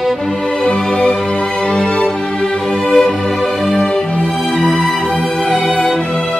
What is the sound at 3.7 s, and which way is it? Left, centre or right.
Music, left.